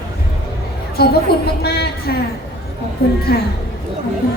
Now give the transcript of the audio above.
ขอบพระคุณมาก ๆ ค่ะ ขอบคุณค่ะ ขอบคุณ